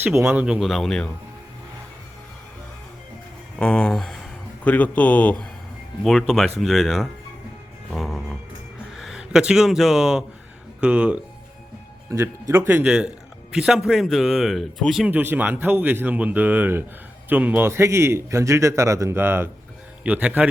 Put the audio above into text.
15만 원 정도 나오네요. 그리고 또 뭘 또 말씀드려야 되나? 그러니까 지금 이제 이렇게 이제 비싼 프레임들 조심조심 안 타고 계시는 분들 좀 뭐 색이 변질됐다라든가 요 데칼이.